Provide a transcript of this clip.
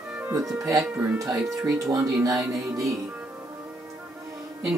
with the Pacburn Type 329AD. In